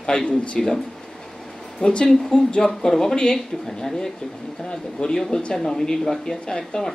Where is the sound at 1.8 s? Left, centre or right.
Left.